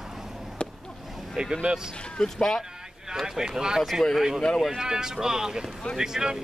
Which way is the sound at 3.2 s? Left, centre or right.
Centre.